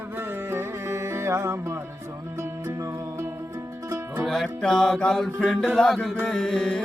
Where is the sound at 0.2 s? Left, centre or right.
Right.